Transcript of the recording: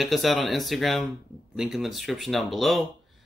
Check us out on Instagram, link in the description down below.